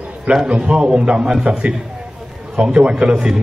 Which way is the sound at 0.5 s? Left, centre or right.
Centre.